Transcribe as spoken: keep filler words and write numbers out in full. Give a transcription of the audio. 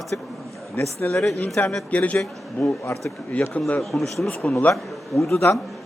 Artık nesnelere internet gelecek. Bu artık yakında konuştuğumuz konular. Uydudan.